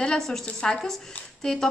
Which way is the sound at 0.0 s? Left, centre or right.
Centre.